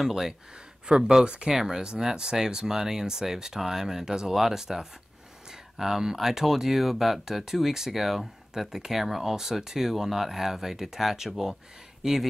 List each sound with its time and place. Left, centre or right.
0.0 s speech: centre; by 1.5 s right
1.5 s speech: centre